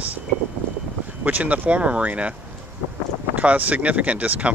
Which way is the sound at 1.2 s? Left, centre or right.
Right.